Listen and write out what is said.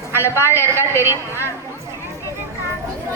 அந்த பாடல் யாருக்கா தெரியுமா?